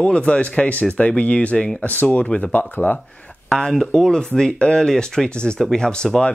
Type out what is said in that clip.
All of those cases, they were using a sword with a buckler, and all of the earliest treatises that we have surviving